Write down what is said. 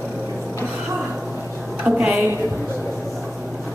Okay.